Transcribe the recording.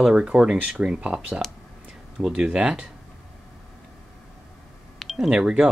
Recording screen pops up. We'll do that. And there we go.